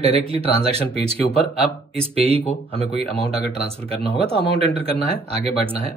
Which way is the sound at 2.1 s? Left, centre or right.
Right.